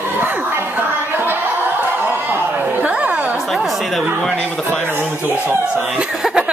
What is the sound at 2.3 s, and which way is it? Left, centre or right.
Chatter, right.